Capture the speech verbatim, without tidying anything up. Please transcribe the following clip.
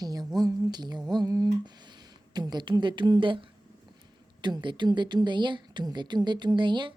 귀여워 귀여워. 둥가 둥가 둥가 둥가 둥가 둥가야 둥가 둥가 둥가야.